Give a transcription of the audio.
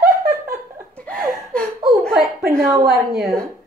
Ubat penawarnya.